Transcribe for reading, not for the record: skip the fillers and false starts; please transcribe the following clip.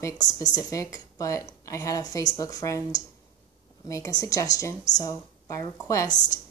Specific, but I had a Facebook friend make a suggestion, so by request,